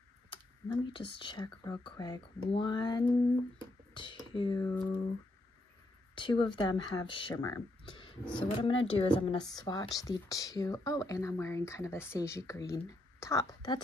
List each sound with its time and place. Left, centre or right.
0.9 s speech: centre
6.1 s speech: centre